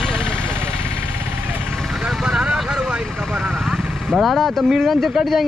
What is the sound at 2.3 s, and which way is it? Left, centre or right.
Vehicle, right.